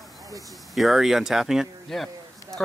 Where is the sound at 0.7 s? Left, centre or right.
Centre.